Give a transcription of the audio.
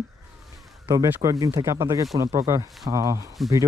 তো বেশ কয়েকদিন থেকে আপনাদেরকে কোনো প্রকার ভিডিও।